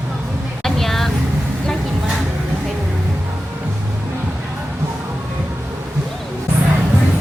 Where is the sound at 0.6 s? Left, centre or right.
Centre.